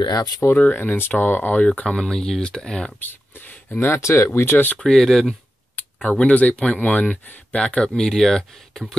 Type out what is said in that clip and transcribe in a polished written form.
Your apps folder and install all your commonly used apps. And that's it. We just created our Windows 8.1 backup media completely.